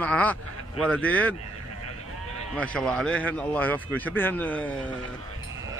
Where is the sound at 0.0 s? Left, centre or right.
Centre.